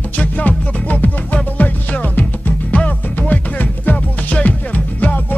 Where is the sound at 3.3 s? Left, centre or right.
Left.